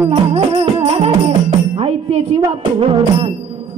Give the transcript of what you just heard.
ಐತಿ ಶಿವಪುರ.